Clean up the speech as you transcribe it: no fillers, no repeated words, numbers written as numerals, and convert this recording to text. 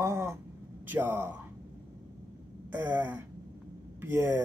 A, ca, E, bye.